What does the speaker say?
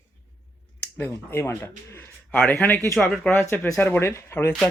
দেখুন এই মালটা। আর এখানে কিছু আপডেট করা হচ্ছে প্রেসার বোর্ডের, আপনি দেখতে।